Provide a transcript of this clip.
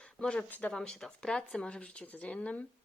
Może przyda Wam się to w pracy, może w życiu codziennym.